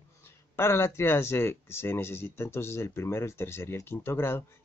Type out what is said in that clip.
Para la tríada se necesita entonces el primero, el tercer y el quinto grado.